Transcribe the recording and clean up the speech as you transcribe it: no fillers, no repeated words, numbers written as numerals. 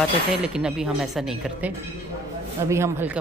थे, लेकिन अभी हम ऐसा नहीं करते। अभी हम हल्का।